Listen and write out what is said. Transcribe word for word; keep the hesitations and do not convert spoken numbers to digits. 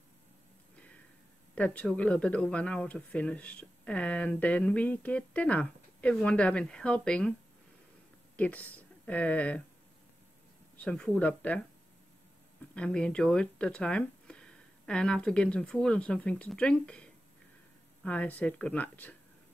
That took a little bit over an hour to finish. And then we get dinner. Everyone that I've been helping gets uh, some food up there. And we enjoyed the time. And after getting some food and something to drink, I said goodnight.